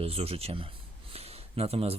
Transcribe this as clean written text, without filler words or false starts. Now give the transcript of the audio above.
Zużyciem. Natomiast